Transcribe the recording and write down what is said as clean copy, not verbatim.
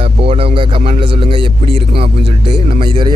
போனவங்க கமெண்டில் சொல்லுங்கள் எப்படி இருக்கும் அப்படின்னு சொல்லிட்டு. நம்ம இதுவரையும்.